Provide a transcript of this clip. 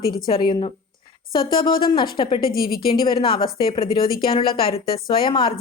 തിരിച്ചറിയുന്നു. സ്വത്വബോധം നഷ്ടപ്പെട്ട് ജീവിക്കേണ്ടി വരുന്ന അവസ്ഥയെ പ്രതിരോധിക്കാനുള്ള കരുത്ത് സ്വയം.